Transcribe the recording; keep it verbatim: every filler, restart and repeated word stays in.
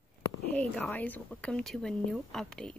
Hey guys, welcome to a new update.